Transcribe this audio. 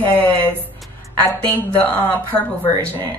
Has, I think, the purple version.